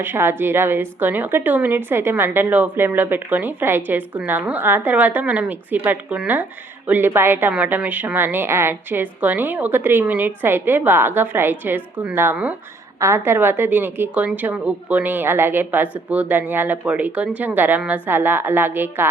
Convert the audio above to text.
షాజీరా వేసుకొని ఒక 2 మినిట్స్ అయితే మంటను లో ఫ్లేమ్లో పెట్టుకొని ఫ్రై చేసుకుందాము. ఆ తర్వాత మనం మిక్సీ పట్టుకున్న ఉల్లిపాయ టమాటా మిశ్రమాన్ని యాడ్ చేసుకొని ఒక 3 మినిట్స్ అయితే బాగా ఫ్రై చేసుకుందాము. ఆ తర్వాత దీనికి కొంచెం ఉప్పుని, అలాగే పసుపు, ధనియాల పొడి, కొంచెం గరం మసాలా, అలాగే.